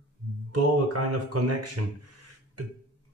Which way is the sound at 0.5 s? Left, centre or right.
Right.